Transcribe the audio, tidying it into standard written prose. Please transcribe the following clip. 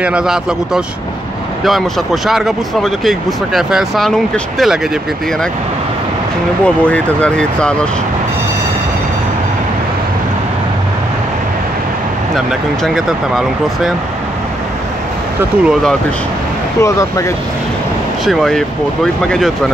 Ilyen az átlagutas. Jaj, most akkor sárga buszra vagy a kék buszra kell felszállnunk, és tényleg egyébként ilyenek. Volvo 7700-as. Nem nekünk csengetett, nem állunk rossz helyen. És a túloldalt is. Túloldalt meg egy sima hévpótló, itt meg egy 50.